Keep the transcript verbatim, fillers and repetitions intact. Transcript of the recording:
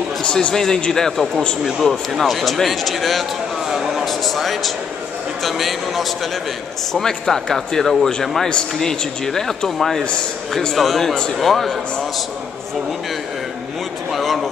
E vocês vendem direto ao consumidor final A gente também? Vende direto na, no nosso site e também no nosso televendas. Como é que está a carteira hoje? É mais cliente direto ou mais restaurantes e Não, é, lojas? É, nosso, o volume é muito maior.